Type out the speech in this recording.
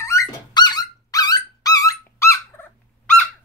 (no speech)